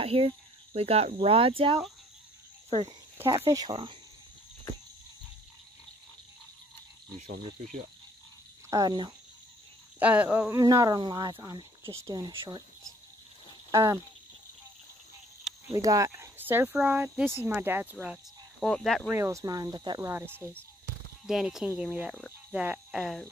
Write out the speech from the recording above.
Out here, we got rods out for catfish. Hold on. You show them your fish yet? No. I'm not on live. I'm just doing a short. We got surf rod. This is my dad's rods. Well, that reel is mine, but that rod is his. Danny King gave me that.